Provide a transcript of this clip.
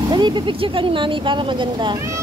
Dali, pipicture ka ni Mami para maganda.